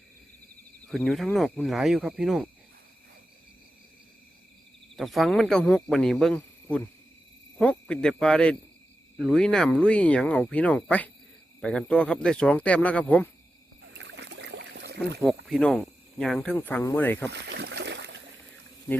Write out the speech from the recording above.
ขึ้นอยู่ทางนอกพุ่นหลายอยู่ครับพี่น้อง แต่ฝั่งมันก็หกบัดนี้เบิ่งพุ่น หก เป็นแต่ปลาได้ลุยน้ำลุยหยังเอาพี่น้อง ไป ไปกันต่อครับ ได้สองแต้มแล้วครับผม มันหกพี่น้อง ย่างเทิงฝั่งบ่ได้ครับ นี่